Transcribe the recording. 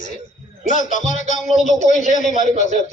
ના, તમારા ગામ વાળું તો કોઈ છે નહીં મારી પાસે.